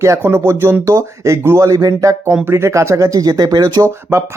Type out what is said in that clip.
কে এখনো পর্যন্ত এই গ্লোয়াল ইভেন্টটা কমপ্লিটের কাছাকাছি যেতে পেরেছো বা।